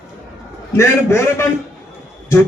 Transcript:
నేను బోరబండ.